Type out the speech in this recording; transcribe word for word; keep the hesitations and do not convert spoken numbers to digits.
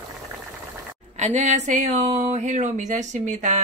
안녕하세요. 헬로 미자씨입니다.